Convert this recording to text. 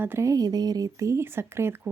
ಆದರೆ ಇದೇ ರೀತಿ ಸಕ್ಕರೆ.